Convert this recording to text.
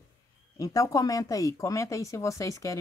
Então comenta aí se vocês querem.